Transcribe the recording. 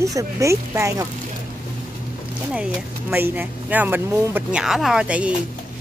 This is a big bag of cái này mì nè, nhưng mà mình mua bịch nhỏ thôi, tại vì.